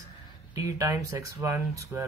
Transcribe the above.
T times x1 square.